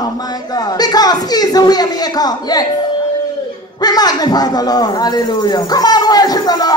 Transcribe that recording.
My God. Because he's the way maker. Yes. We magnify the Lord. Hallelujah. Come on, worship the Lord.